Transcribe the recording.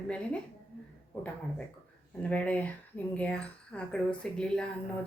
ಮೇಲೇ ಊಟ ಮಾಡಬೇಕು. ಒಂದು ವೇಳೆ ನಿಮಗೆ ಆಕಳು ಸಿಗಲಿಲ್ಲ ಅನ್ನೋದು.